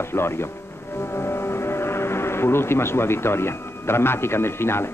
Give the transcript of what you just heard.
Florio. Fu l'ultima sua vittoria, drammatica nel finale.